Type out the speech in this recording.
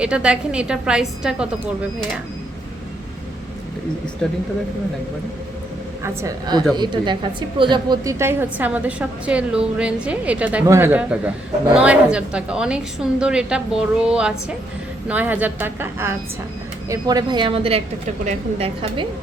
এটা দেখেন, এটা প্রাইসটা কত পড়বে ভাইয়া? স্টার্টিংটা দেখাবেন একবারে। আচ্ছা, প্রজাপতি। এটা দেখাচ্ছি। প্রজাপতিটাই হচ্ছে আমাদের সবচেয়ে লো রেঞ্জে। এটা দেখেন, 9000 টাকা। 9000 টাকা। অনেক সুন্দর, এটা বড় আছে, 9000 টাকা। আচ্ছা, এরপরে ভাইয়া আমাদের একটা একটা করে এখন দেখাবে।